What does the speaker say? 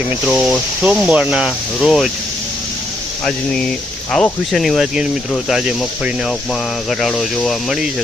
મિત્રો, સોમવારના રોજ આજની આવક વિશેની વાત કરીએ મિત્રો, તો આજે મગફળીની આવકમાં ઘટાડો જોવા મળી છે.